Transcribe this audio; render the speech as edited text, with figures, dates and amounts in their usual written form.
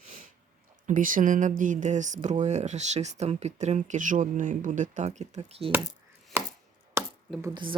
Більше не надійде зброя рашистам, підтримки жодної, буде так і так є. Буде.